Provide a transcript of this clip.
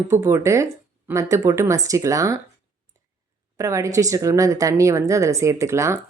உப்பு போட்டு மத்து போட்டு மசிச்சுக்கலாம். அப்புறம் வடித்து வச்சுருக்கோம்னா அந்த தண்ணியை வந்து அதில் சேர்த்துக்கலாம்.